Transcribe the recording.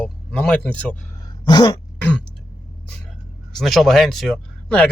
На митницю, знайшов агенцію. Ну, як